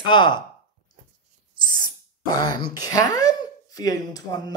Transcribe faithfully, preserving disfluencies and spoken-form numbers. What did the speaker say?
Ah. Spam can? Fumed one.